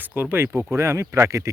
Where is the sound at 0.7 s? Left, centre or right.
Right.